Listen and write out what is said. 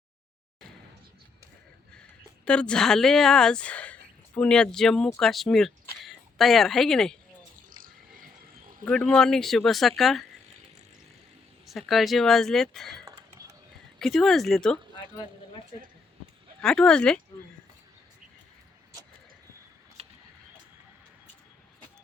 तर झाले आज पुण्यात जम्मू काश्मीर तयार आहे की नाही? गुड मॉर्निंग, शुभ सकाळ. सकाळचे वाजलेत, किती वाजले तो? 8 वाजले.